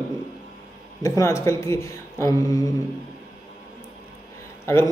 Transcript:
देखो ना आजकल की अगर।